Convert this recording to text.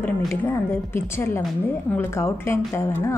அப்புறமேட்டுக்கு அந்த பிக்சரில் வந்து உங்களுக்கு அவுட்லைன் தேவைன்னா.